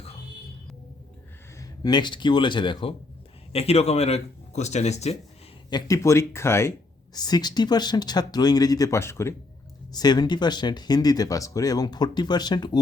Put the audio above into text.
Next কি বলেছে দেখো, একই রকমের কোশ্চেন এসছে। একটি পরীক্ষায় 60% ছাত্র ইংরেজিতে পাশ করে, 70% হিন্দিতে পাস করে এবং 40%